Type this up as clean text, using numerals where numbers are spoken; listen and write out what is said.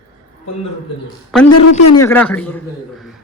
15 રૂપિયાની. 15 રૂપિયાની એક રાખડી. 15 રૂપિયાની.